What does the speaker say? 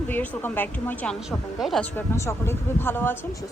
Viewers, welcome back to my channel Shopping Guide. আজকে আপনারা সকলেই খুবই ভালো আছেন, সুস্থ।